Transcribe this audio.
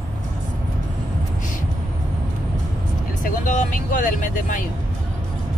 El segundo domingo del mes de mayo.